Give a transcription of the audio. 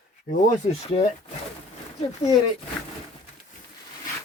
І ось іще чотири.